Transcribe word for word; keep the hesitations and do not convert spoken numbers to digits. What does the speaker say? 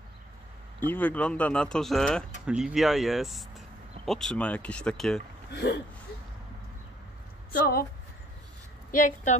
I wygląda na to, że Livia jest... Oczy ma jakieś takie... Co? Jak tam?